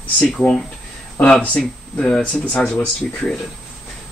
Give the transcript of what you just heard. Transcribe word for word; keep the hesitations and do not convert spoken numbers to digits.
Seq won't allow the, syn- the synthesizer list to be created.